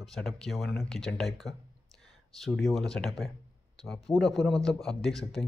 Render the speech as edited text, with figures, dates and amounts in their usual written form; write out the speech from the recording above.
Setup किया हुआ उन्होंने किचन टाइप का स्टूडियो वाला सेटअप है। तो आप पूरा पूरा मतलब आप देख सकते हैं।